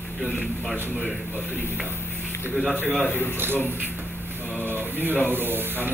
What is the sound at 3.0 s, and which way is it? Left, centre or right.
Speech, left.